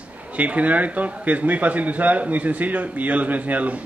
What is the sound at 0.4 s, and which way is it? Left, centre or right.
Speech, right.